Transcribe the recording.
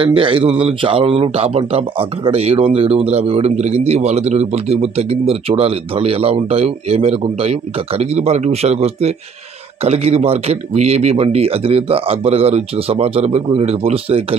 500 నుంచి 600 top and top, అక్కడక్కడ 700, 750 వేయడం జరిగింది. వాళ్ళ 20 రూపాయలు దిగుమతి తగ్గింది. మరి చూడాలి ధరలు ఎలా ఉంటాయో, ఏ మేరకు ఉంటాయో. ఇక కలికిరి మార్కెట్ విషయానికి వస్తే కలికిరి మార్కెట్ విఏబి మండి అధినేత అక్బర్ గారు ఇచ్చిన సమాచారం మేరకు నేటికి పోలిస్తే.